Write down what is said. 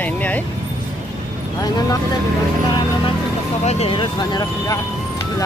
हिँड्ने है। होइन, नराम्रो मान्छे त सबैले हेरोस् भनेर पुरा।